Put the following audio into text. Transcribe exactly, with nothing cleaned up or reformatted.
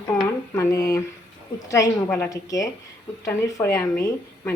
এখন মানে উতরাই মোবালাটিকে উতরানির পরে আমি মানে।